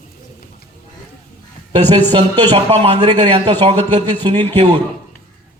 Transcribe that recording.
तसेच संतोष अप्पा मांजरेकर यांचं स्वागत करतील सुनील खेऊर.